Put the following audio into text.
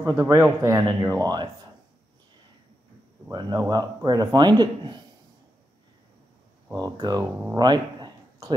For the railfan in your life. You want to know where to find it? Well, go right click.